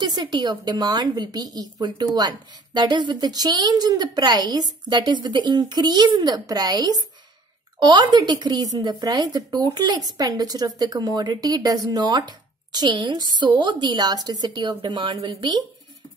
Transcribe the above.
Elasticity of demand will be equal to 1. That is, with the change in the price, that is with the increase in the price or the decrease in the price, the total expenditure of the commodity does not change. So the elasticity of demand will be